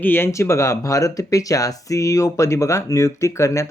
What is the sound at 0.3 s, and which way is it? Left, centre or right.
Speech, left.